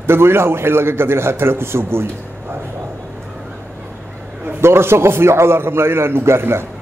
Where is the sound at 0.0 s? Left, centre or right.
Right.